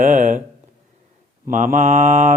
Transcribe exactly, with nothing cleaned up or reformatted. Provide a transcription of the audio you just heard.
මමා.